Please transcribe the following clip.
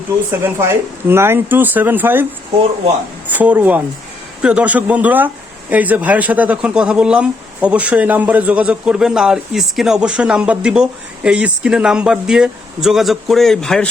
275 9275 41। 41। প্রিয় দর্শক বন্ধুরা, এই যে ভাইয়ের সাথে এতক্ষণ কথা বললাম, অবশ্যই এই নাম্বারে যোগাযোগ করবেন। আর স্ক্রিনে অবশ্যই নাম্বার দিব, এই স্ক্রিনে নাম্বার দিয়ে যোগাযোগ করে এই ভাইয়ের।